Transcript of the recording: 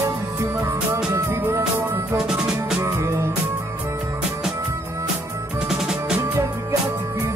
Too much noise and people ever wanna talk to me. And just because you feel.